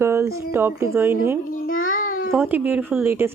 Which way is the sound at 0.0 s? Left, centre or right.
Right.